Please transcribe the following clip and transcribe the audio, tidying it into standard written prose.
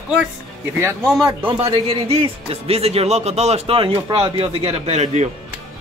Of course, if you're at Walmart, don't bother getting these. Just visit your local dollar store and you'll probably be able to get a better deal.